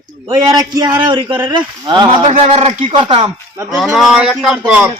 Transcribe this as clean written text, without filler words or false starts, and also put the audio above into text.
ওই এরা কি হারাহুরি করে রে? মাদক সাহেব কি করতাম? না, এক কাম কর।